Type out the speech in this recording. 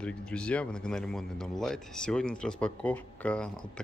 Дорогие друзья, вы на канале Модный Дом Лайт. Сегодня у нас распаковка от